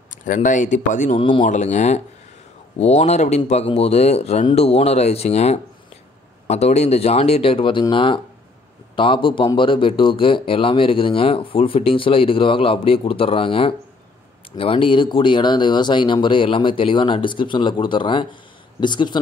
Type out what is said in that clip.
2011 மாடலுங்க. ஓனர் அப்படின்னு பார்க்கும்போது 2 ஓனர் ஆயிடுச்சுங்க. மற்றபடி இந்த John Deere tractor பார்த்திங்கன்னா டாப்பு, பம்பரு, பெட்டூக்கு எல்லாமே இருக்குதுங்க. ஃபுல் ஃபிட்டிங்ஸ்லாம் இருக்கிற வாக்கில் அப்படியே கொடுத்துட்றாங்க. இந்த வண்டி இருக்கக்கூடிய இடம், இந்த விவசாயி நம்பரு எல்லாமே தெளிவாக நான் டிஸ்கிரிப்ஷனில் கொடுத்துட்றேன். டிஸ்கிரிப்ஷன்.